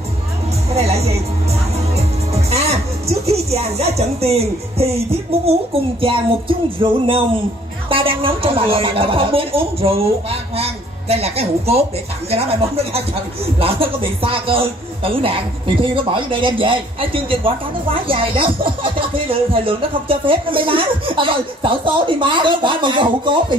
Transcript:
Cái này là gì? À, trước khi chàng ra trận tiền thì thiếp muốn uống cùng chàng một chung rượu nồng. Ta đang nóng trong người, ta không muốn uống rượu. Khoan khoan, đây là cái hũ cốt để tặng cho nó mai mốt nó ra trận, lỡ nó có bị xa cơ tử nạn thì thi nó bỏ vô đây đem về. À, chương trình quảng cáo nó quá dài đó, trong khi thời lượng nó không cho phép nó mấy má. À, rồi, xổ số đi má. Đó, còn cái hũ cốt thì.